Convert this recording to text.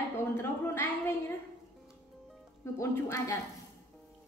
បងអូនទៅរកខ្លួនឯងវិញណាមើលបងអូនជួអាចអត់?